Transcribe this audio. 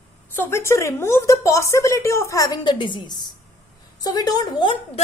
So which remove the possibility of having the disease. So we don't want the